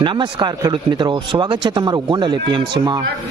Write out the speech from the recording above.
નમસ્કાર ખેડૂત મિત્રો, સ્વાગત છે તમારું ગોંડલ એપીએમસીમાં.